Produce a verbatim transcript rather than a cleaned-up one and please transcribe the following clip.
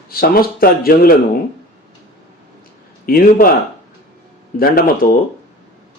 సమస్త జనులను ఇనుప దండముతో.